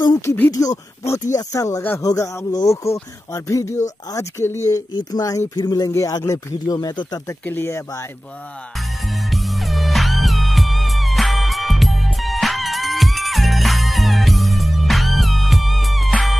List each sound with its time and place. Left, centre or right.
0.5 s speech: left
1.0 s speech: left
5.6 s speech: left
5.9 s speech: left
6.6 s speech: left
7.6 s speech: left
8.7 s music: centre